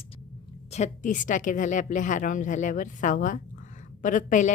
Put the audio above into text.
36 टाके झाले आपले हा राऊंड झाल्यावर. सहावा, परत पहिल्या.